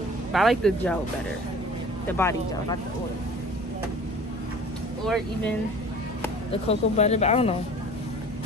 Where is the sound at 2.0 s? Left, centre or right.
Centre.